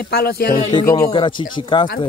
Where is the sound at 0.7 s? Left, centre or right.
Left.